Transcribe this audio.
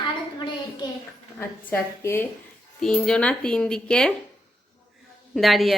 আচ্ছা, কে তিনজনা তিন দিকে দাঁড়িয়ে।